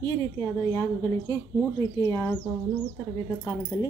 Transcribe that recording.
ಈ ರೀತಿಯಾದ ಯಾಗಗಳಿಗೆ ಮೂರು ರೀತಿಯ ಯಾಗವನ್ನು ಉತ್ತರ ವೇದ ಕಾಲದಲ್ಲಿ.